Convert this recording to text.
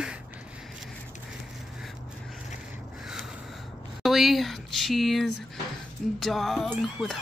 Chili cheese dog with